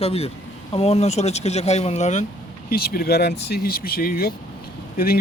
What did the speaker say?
Çıkabilir. Ama ondan sonra çıkacak hayvanların hiçbir garantisi, hiçbir şeyi yok. Dediğim